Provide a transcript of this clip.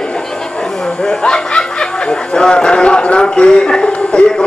अच्छा, मतलब कि एक।